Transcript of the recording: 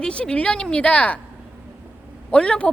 11년입니다. 얼른.